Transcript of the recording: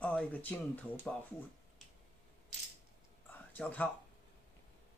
一个镜头保护胶套。